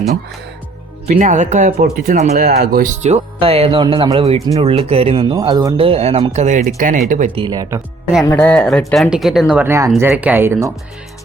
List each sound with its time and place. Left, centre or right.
1.0 s speech: right
7.4 s speech: centre
8.2 s speech: centre